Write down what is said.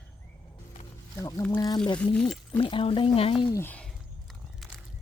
ดอกงามๆแบบนี้ไม่เอาได้ไง